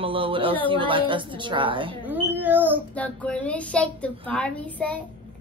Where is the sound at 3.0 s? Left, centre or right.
Centre.